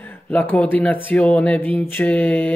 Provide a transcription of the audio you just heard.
La coordinazione, vince.